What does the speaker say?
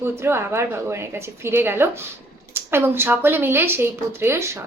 পুত্র আবার ভগবানের কাছে ফিরে গেল এবং সকলে মিলে সেই পুত্রের